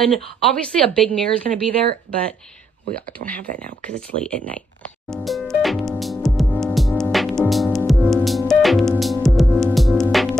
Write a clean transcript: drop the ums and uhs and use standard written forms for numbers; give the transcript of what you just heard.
And obviously a big mirror is going to be there, but we don't have that now because it's late at night.